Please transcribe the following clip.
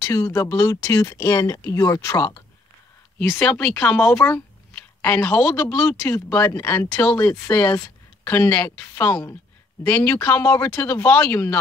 To the Bluetooth in your truck. You simply come over and hold the Bluetooth button until it says connect phone. Then you come over to the volume knob.